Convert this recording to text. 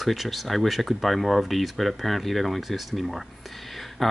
Switches. I wish I could buy more of these, but apparently they don't exist anymore.